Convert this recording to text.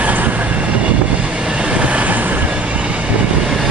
(no speech)